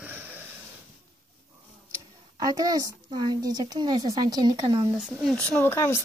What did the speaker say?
Arkadaşlar diyecektim, neyse sen kendi kanalındasın. Umut, şuna bakar mısın?